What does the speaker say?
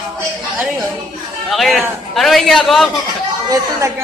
Ano yun? Okay. Ano ba yung ginagawa mo? Ito nag.